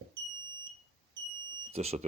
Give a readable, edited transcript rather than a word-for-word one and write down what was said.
Це що ти?